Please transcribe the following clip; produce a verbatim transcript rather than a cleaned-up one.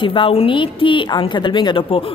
Si va uniti anche ad Albenga dopo.